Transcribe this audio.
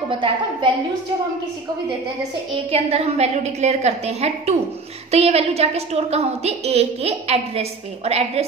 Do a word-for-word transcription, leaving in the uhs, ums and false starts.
बताया था वैल्यूज जब हम किसी को भी देते हैं, जैसे ए के अंदर हम वैल्यू डिक्लेयर करते हैं टू, तो ये वैल्यू जाके स्टोर कहाँ होती है, ए के एड्रेस पे, और एड्रेस।